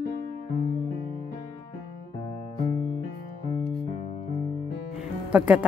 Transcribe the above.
Pagkatapos